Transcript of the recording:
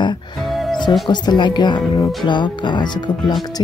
सो कस्तो लाग्यो हाम्रो भ्लग, आजको भ्लग चाहिँ?